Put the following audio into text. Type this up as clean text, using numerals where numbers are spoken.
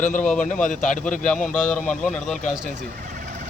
నరేంద్రబాబు అండి, మాది తాడిపూరి గ్రామం, ఉండ్రాజవరం మండలం, నిడదవోలు కాన్స్టిట్యున్సీ.